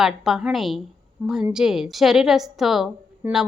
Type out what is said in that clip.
वाट पाहणे म्हणजे शरीरस्थ.